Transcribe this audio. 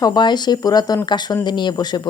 সবাই সেই পুরাতন কাসন্দি নিয়ে বসে।